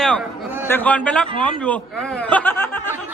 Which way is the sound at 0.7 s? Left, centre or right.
Centre.